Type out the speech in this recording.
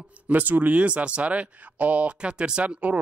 Mas-uuliyiin sarsare oo ka tirsan urur.